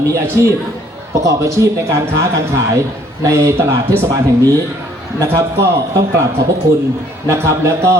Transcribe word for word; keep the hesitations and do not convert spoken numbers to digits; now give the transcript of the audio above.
มีอาชีพประกอบอาชีพในการค้าการขายในตลาดเทศบาลแห่งนี้นะครับ ก็ต้องกราบขอบพระคุณนะครับ แล้วก็